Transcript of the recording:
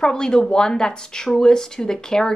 Probably the one that's truest to the character.